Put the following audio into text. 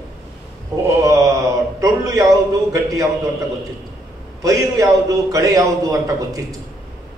ಟೊಳ್ಳು ಯಾವುದು, ಗಟ್ಟಿ ಯಾವುದು ಅಂತ ಗೊತ್ತಿತ್ತು, ಪೈರು ಯಾವುದು, ಕಳೆ ಯಾವುದು ಅಂತ ಗೊತ್ತಿತ್ತು.